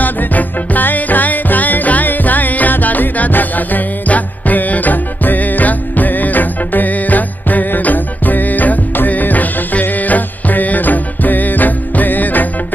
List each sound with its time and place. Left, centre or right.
0.0 s music: left